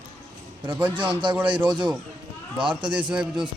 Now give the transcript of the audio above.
ప్రపంచం అంతా కూడా ఈరోజు భారతదేశం వైపు చూస్తూ.